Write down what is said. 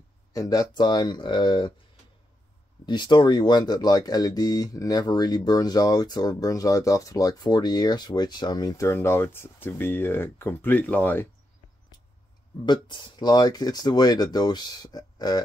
In that time, the story went that like LED never really burns out, or burns out after like 40 years, which I mean turned out to be a complete lie. But like it's the way that those